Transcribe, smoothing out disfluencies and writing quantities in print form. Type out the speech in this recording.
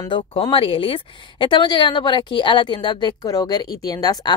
Con Marielis. Estamos llegando por aquí a la tienda de Kroger y tiendas.